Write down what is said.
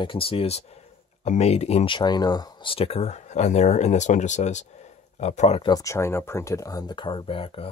I can see is a made in China sticker on there, and this one just says product of China printed on the card back.